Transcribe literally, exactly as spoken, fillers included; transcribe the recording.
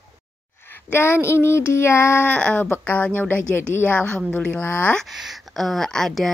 Dan ini dia uh, bekalnya udah jadi ya, alhamdulillah. Uh, ada.